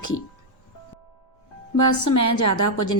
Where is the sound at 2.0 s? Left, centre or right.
Left.